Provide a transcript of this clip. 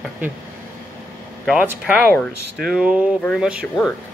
God's power is still very much at work.